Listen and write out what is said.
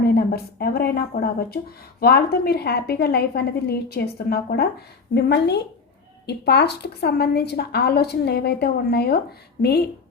Members ఎవరైనా కూడా అవ్వచ్చు. వాళ్ళతో మీరు హ్యాపీగా లైఫ్ అనేది లీడ్ చేస్తున్నా కూడా మిమ్మల్ని ఈ పాస్ట్కి సంబంధించిన ఆలోచనలు ఏవైతే ఉన్నాయో మీ